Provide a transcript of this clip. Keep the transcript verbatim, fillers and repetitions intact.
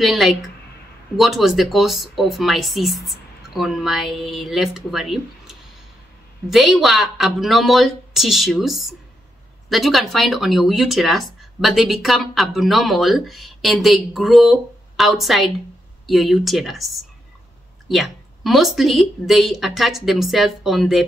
Like what was the cause of my cysts on my left ovary. They were abnormal tissues that you can find on your uterus, but they become abnormal and they grow outside your uterus. Yeah, mostly they attach themselves on the